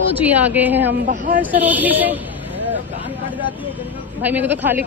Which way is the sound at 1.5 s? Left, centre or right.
Centre.